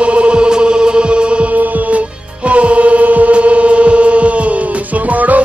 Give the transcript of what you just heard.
Ho, so part.